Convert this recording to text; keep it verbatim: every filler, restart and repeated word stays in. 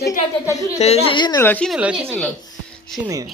Dadah, dadah dulu. Sini, sini loh, sini loh, sini loh. Sini.